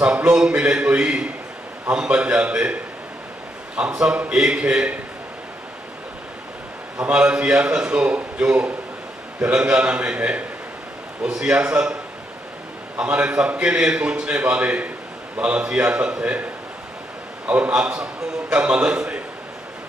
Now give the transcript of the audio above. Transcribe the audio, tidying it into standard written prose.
सब लोग मिले तो ही हम बन जाते। हम सब एक है। हमारा सियासत तो जो तेलंगाना में है, वो सियासत हमारे सबके लिए सोचने वाला सियासत है और आप सब लोगों का मदद से।